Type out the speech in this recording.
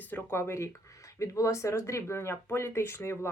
40 рік. Відбулося роздріблення політичної влади.